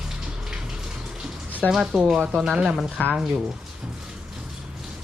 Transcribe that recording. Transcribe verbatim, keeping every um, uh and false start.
แสดงว่าตัวตัวนั้นแหละมันค้างอยู่